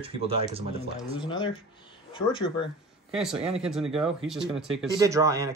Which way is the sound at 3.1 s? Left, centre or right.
Centre.